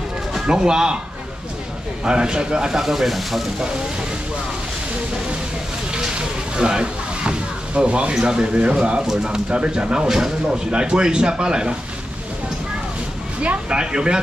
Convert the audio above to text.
拢有啊。啊来，帅哥啊，大哥袂来，头前大哥。来，好，黄鱼啦，卖卖好啊，无人毋知欲食哪话，按呢落是来鲑鱼下巴来啦。来，有没有？